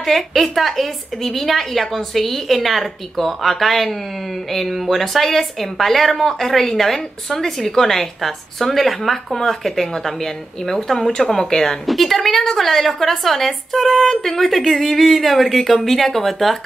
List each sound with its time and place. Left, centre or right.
0.0 s a woman's voice: centre
11.5 s a woman's voice: centre
11.8 s a woman's voice: centre
14.5 s a woman's voice: centre